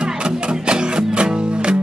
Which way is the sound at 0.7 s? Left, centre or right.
Right.